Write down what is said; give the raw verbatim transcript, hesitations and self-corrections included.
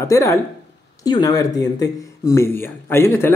Lateral y una vertiente medial. Ahí donde está el